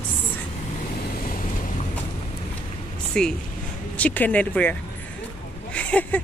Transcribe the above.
See, chicken everywhere.